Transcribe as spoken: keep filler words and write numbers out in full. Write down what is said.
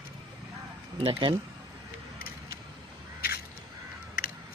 দেখেন।